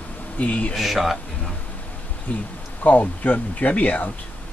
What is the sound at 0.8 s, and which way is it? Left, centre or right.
Speech, centre.